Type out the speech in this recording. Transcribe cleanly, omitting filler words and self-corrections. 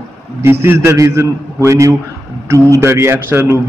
This is the reason when you do the reaction